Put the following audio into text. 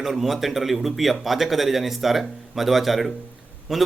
738ರಲ್ಲಿ ಉಡುಪಿಯ ಪಾಜಕದಲ್ಲಿ ಜನಿಸ್ತಾರೆ ಮಧ್ವಾಚಾರ್ಯರು. ಮುಂದೆ.